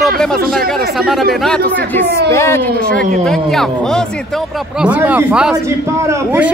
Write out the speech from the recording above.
Problemas na largada, Samara Benato se despede do Shark Tank e avança então para a próxima fase. O